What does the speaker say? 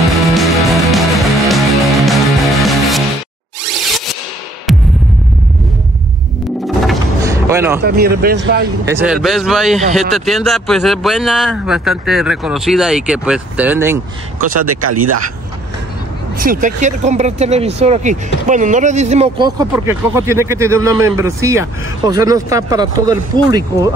Bueno, ese es el Best Buy. Esta tienda pues es buena, bastante reconocida y que pues te venden cosas de calidad. Si usted quiere comprar televisor aquí, bueno, no le decimos Costco porque Costco tiene que tener una membresía, o sea, no está para todo el público.